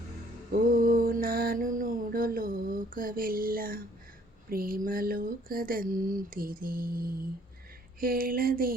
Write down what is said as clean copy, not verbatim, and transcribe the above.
ಓ ನಾನು ನೋಡೋ ಲೋಕವೆಲ್ಲ ಪ್ರೇಮ ಲೋಕದಂತಿದೆ, ಹೇಳದೆ.